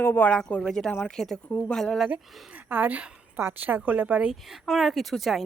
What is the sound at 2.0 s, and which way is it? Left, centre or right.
Speech, right.